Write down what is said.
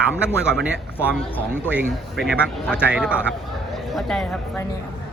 ามนักมวยก่อนวันนี้ ฟอร์มของตัวเองเป็นไงบ้างพอใจหรือเปล่าครับ พอใจครับไฟต์นี้ครับ